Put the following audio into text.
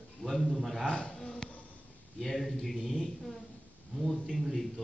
ಒಂದು ಮರ 2 ಗಿಣಿ 3 ತಿಂಗಳಿತ್ತು.